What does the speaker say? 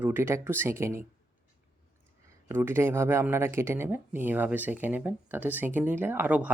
রুটিটা একটু সেঁকে নিই। রুটিটা এভাবে আপনারা কেটে নেবেন, নিয়ে এভাবে সেঁকে নেবেন, তাতে সেঁকে নিলে আরও ভালো।